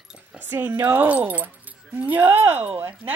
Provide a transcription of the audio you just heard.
Say no. No.